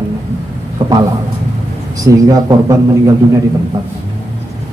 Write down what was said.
Kepala, sehingga korban meninggal dunia di tempat.